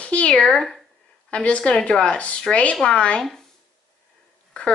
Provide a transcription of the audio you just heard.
Here, I'm just going to draw a straight line,